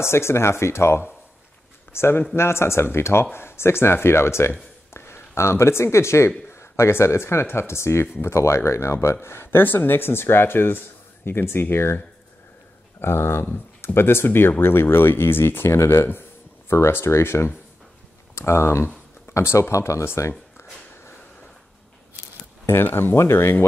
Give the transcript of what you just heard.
6.5 feet tall. 7, no, it's not 7 feet tall. 6.5 feet, I would say. But it's in good shape. Like I said, it's kind of tough to see with the light right now, but there's some nicks and scratches you can see here. But this would be a really, really easy candidate for restoration. I'm so pumped on this thing. And I'm wondering what